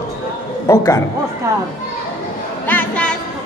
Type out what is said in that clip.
Oscar. Oscar. Gracias.